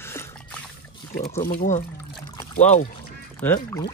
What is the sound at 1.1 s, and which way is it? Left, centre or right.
Speech, left.